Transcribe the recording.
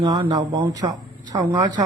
5နောက်ပေါင်း6 6 5 6။